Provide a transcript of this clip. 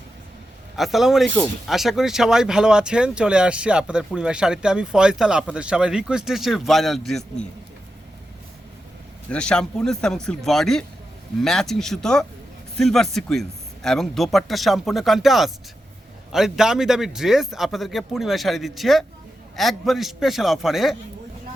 আসসালামু আলাইকুম, আশা করি সবাই ভালো আছেন। চলে আসছি আপনাদের পূর্ণিমা শাড়িতে। আমি ফয়সাল, আপনাদের সবাই রিকোয়েস্টের সেই ভাইরাল ড্রেস নিয়ে, যেটা সম্পূর্ণ স্যামক silk body, matching সুতো, সিলভার সিকুয়েন্স এবং দোপাট্টা সম্পূর্ণ কন্ট্রাস্ট। আর এই দামি দামি ড্রেস আপনাদেরকে পূর্ণিমা শাড়ি দিচ্ছে একবার স্পেশাল অফারে।